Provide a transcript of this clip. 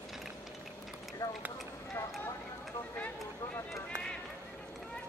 なお、この組が終わりますと成功となります。